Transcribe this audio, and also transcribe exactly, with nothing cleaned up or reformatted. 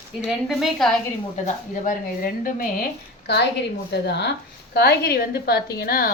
இது ரெண்டுமே காய்கறி மூட்டை தான். இதை பாருங்க, இது ரெண்டுமே காய்கறி மூட்டை தான். காய்கறி வந்து பார்த்தீங்கன்னா.